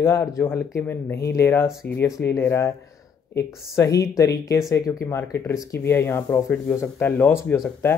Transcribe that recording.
और जो हल्के में नहीं ले रहा, सीरियसली ले रहा है एक सही तरीके से, क्योंकि मार्केट रिस्की भी है, यहाँ प्रॉफिट भी हो सकता है, लॉस भी हो सकता है।